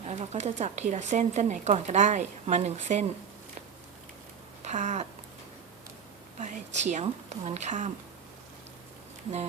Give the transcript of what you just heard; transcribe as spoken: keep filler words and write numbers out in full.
แล้วเราก็จะจับทีละเส้นเส้นไหนก่อนก็ได้มาหนึ่งเส้น พาด ไปเฉียงตรงนั้นข้าม